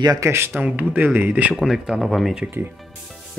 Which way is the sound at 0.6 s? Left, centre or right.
Right.